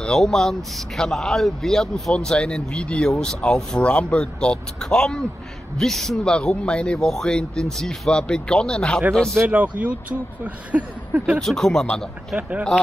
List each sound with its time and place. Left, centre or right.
0.0 s speech: centre
6.3 s speech: centre
7.1 s speech: centre
9.5 s speech: right
11.3 s speech: centre
12.4 s speech: right